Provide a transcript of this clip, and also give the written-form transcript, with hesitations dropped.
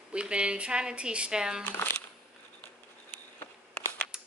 We've been trying to teach them.